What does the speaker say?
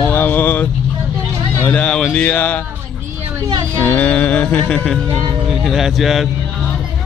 Vamos. Hola, buen día. Buen día, buen día. Gracias.